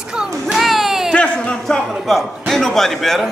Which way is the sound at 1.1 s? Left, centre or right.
Centre.